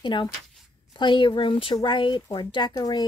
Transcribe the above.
You know, plenty of room to write or decorate.